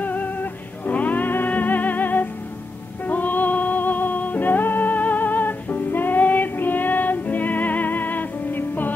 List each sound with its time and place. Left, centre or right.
0.0 s music: left